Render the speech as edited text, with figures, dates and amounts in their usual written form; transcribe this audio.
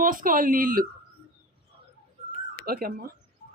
పోసుకోవాలి నీళ్ళు. ఓకే అమ్మా.